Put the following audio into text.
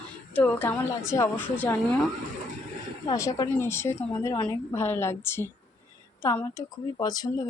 তো কেমন লাগছে অবশ্যই জানিও। আশা করি নিশ্চয়ই তোমাদের অনেক ভালো লাগছে। তো আমার তো খুবই পছন্দ।